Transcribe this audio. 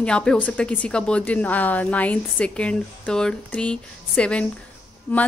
यहाँ पे हो सकता है किसी का birthday 9th, 2nd, 3rd, 3, 7 month.